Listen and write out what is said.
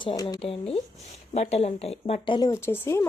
చేయాలంటే అండి బట్టలు ఉంటాయి. బట్టలు వచ్చేసి.